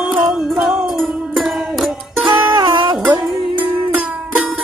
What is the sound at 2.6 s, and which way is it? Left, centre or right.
Music, right.